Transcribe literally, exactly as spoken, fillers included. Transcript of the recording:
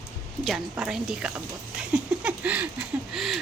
Diyan, para hindi ka abot.